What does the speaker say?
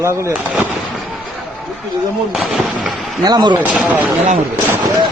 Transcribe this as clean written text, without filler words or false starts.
মেলা মরবে, মেলা মরবে।